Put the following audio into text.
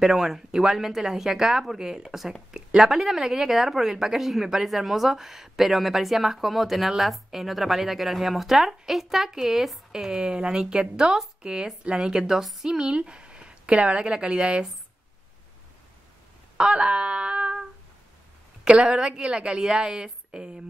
Pero bueno, igualmente las dejé acá porque, o sea, la paleta me la quería quedar porque el packaging me parece hermoso, pero me parecía más cómodo tenerlas en otra paleta que ahora les voy a mostrar. Esta que es la Naked 2, que es la Naked 2 Simil, que la verdad que la calidad es... ¡Hola! Que la verdad que la calidad es